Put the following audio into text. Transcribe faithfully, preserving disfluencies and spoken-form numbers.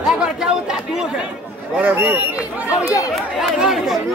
Agora que a outra é tua, velho. Bora, viu?